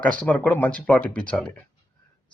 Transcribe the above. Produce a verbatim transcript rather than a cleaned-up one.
Customer కూడా మంచి plot ఇప్పించాలి.